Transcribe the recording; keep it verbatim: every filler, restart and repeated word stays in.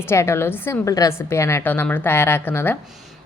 ആയിട്ടുള്ളൊരു സിമ്പിൾ റെസിപ്പിയാണ് കേട്ടോ നമ്മൾ തയ്യാറാക്കുന്നത്.